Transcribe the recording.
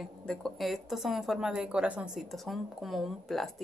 Estos son en forma de corazoncito, son como un plástico.